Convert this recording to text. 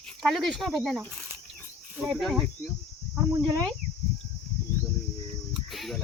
కళ్ళు కృష్ణ పెద్దనా? ముంజలే. పొద్దుగాల.